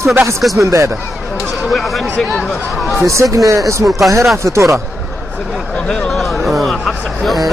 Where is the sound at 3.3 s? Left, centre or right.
Right.